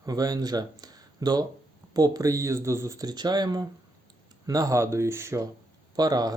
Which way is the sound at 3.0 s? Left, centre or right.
Right.